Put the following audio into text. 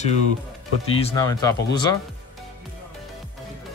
To put these now into Apollousa.